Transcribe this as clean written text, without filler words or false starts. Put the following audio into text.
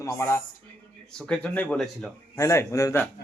মামারা সুখের জন্যই বলেছিল, হ্যাঁ লাই দা।